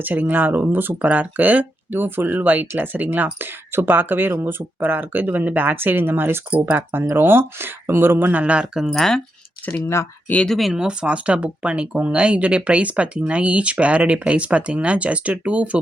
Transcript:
சரிங்களா? ரொம்ப சூப்பராக இருக்குது. இதுவும் ஃபுல் ஒயிட்டில், சரிங்களா? ஸோ பார்க்கவே ரொம்ப சூப்பராக இருக்குது. இது வந்து பேக் சைடு இந்த மாதிரி ஸ்க்ரூ பேக் வந்துடும். ரொம்ப ரொம்ப நல்லா இருக்குங்க, சரிங்களா? எது வேணுமோ ஃபாஸ்ட்டாக புக் பண்ணிக்கோங்க. இதோடைய ப்ரைஸ் பார்த்தீங்கன்னா, ஈச் பேருடைய ப்ரைஸ் பார்த்தீங்கன்னா ஜஸ்ட்டு 2.